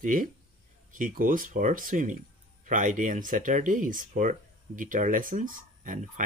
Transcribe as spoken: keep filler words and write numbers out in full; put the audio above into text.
Day he goes for swimming. Friday and Saturday is for guitar lessons and.